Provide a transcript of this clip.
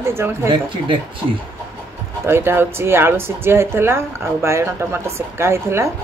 ଦି ଜଣ ଖାଇବା। ଡେକ୍ଚି ଡେକ୍ଚି। ତ ଏଇଟା ହେଉଛି ଆଳୁ ସିଝା ହେଇଥିଲା ଆଉ ବାଇଗଣ ଟମାଟୋ ସେକା ହେଇଥିଲା।